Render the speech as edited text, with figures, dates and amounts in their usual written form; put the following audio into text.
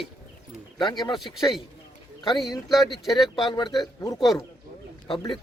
దానికి ఏమైనా శిక్ష అయ్యి. కానీ ఇంట్లాంటి చర్యకు పాల్పడితే ఊరుకోరు పబ్లిక్.